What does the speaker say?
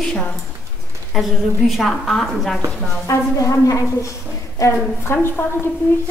Bücher? Also so Bücherarten, sag ich mal. Also wir haben hier eigentlich fremdsprachige Bücher.